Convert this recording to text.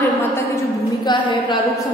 निर्माता की जो भूमिका है प्रारूप।